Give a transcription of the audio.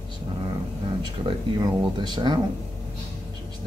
So now I've just got to even all of this out. Just